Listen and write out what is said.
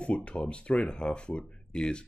Foot times 3.5 foot is